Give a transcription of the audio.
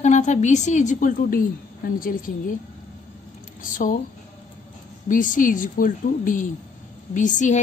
करना था BC is equal to D, नीचे लिखेंगे so BC is equal to D, BC है।